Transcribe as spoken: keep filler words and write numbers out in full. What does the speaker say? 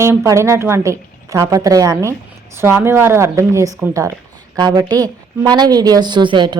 మేము పడినటువంటి తాపత్రయాన్ని స్వామివారు అర్థం చేసుకుంటారు. కాబట్టి మన వీడియోస్ చూసే.